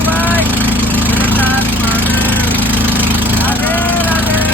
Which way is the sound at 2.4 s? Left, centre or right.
Centre.